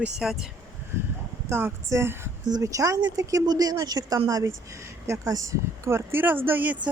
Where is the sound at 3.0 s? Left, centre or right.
Right.